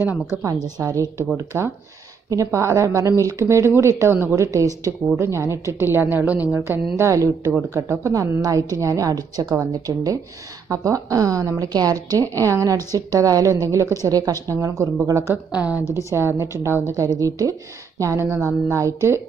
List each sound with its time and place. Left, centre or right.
0.7 s a woman's voice: right
7.0 s a woman's voice: right
10.7 s a woman's voice: right
15.5 s a woman's voice: centre
16.1 s speech: right